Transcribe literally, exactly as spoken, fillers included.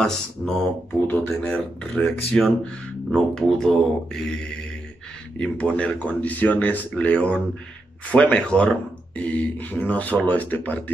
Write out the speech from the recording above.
No pudo tener reacción, no pudo eh, imponer condiciones. León fue mejor y, y no solo este partido.